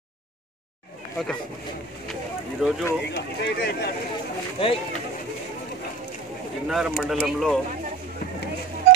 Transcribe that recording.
ఈరోజు జిన్నారం మండలంలో.